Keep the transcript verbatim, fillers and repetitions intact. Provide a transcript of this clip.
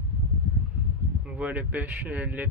On voit les pêches, les